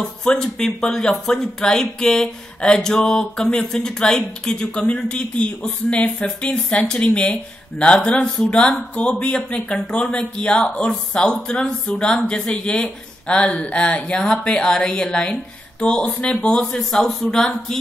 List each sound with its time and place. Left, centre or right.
0.0 s speech: centre